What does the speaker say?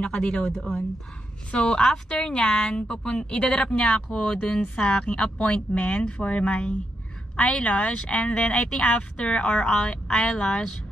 Nakadilaw doon. So, after nyan, idadrop niya ako dun sa aking appointment for my eyelash. And then, I think after our eyelash,